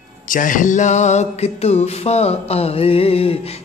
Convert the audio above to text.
चाहे लाख तूफान आए।